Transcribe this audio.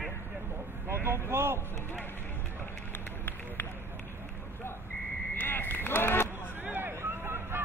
Well done, Paul. Yes.